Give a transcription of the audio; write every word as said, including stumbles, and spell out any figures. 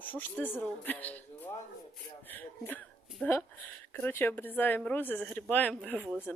Що ж ти зробиш? Желание прям. Да? Коротше, обрізаємо рози, згрібаємо, вивозимо.